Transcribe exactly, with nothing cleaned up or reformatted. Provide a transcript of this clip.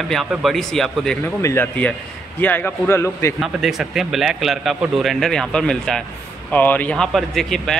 यहाँ पे बड़ी सी आपको देखने को मिल जाती है। ये आएगा पूरा लुक देखना पे देख सकते हैं, ब्लैक कलर का आपको डोर हैंडल यहाँ पर मिलता है। और यहाँ पर देखिए बैक।